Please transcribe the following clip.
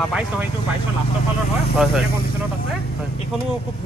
22 নহয়, এইটো 22ৰ লাষ্টৰ ফালৰ হয়। ধুনীয়া কণ্ডিশ্যনত আছে। এইখনো খুব।